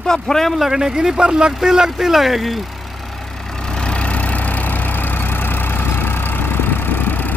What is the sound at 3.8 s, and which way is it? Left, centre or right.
Vehicle, left.